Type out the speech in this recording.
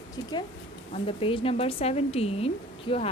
ठीक है, on the page number 17 you have.